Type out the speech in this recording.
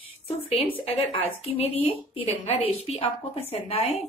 तो फ्रेंड्स, अगर आज की मेरी ये तिरंगा रेसिपी आपको पसंद आए।